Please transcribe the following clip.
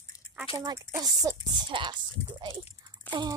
Acting like a sassy gray. And